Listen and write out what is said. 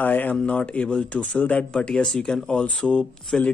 I am not able to fill that, but yes, you can also fill it.